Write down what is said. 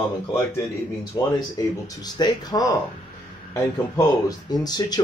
And collected. It means one is able to stay calm and composed in situations.